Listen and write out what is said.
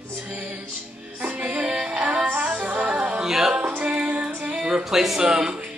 Yep. Replace them.